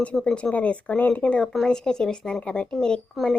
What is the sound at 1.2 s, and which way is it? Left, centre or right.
Speech, centre.